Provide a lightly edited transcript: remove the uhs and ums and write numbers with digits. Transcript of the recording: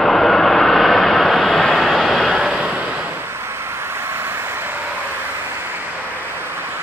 (no speech)